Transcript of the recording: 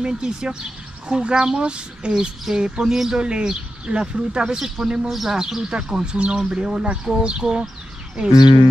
Alimenticio, jugamos poniéndole la fruta, a veces ponemos la fruta con su nombre, hola coco.